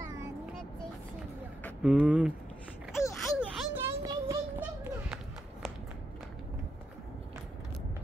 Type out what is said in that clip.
안 해주세요.